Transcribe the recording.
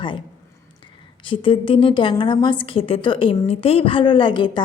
খায়। শীতের দিনে ট্যাংরা মাছ খেতে তো এমনিতেই ভালো লাগে।